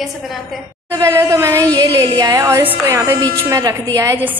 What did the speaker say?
कैसे बनाते हैं। सबसे पहले तो मैंने ये ले लिया है और इसको यहाँ पे बीच में रख दिया है, जिससे।